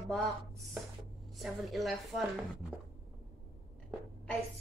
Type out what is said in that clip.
Starbucks, 7-Eleven. Ice.